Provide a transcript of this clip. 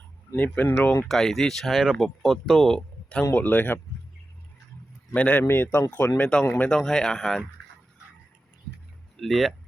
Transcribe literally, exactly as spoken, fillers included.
นี่เป็นโรงไก่ที่ใช้ระบบ auto ทั้งหมดเลยครับ ไม่ได้มีต้องคนไม่ต้องไม่ต้องให้อาหาร เลี้ย